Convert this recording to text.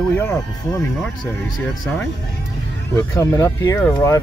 Here we are, Performing Arts Center. You see that sign? We're coming up here, arriving.